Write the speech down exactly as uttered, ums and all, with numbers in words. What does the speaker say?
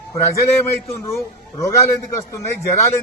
ప్రజలేమైతుండ్రు, రోగాలు ఎందుకు వస్తున్నాయి, జ్వరాలు?